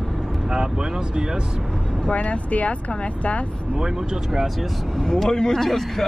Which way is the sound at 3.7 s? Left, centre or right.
Right.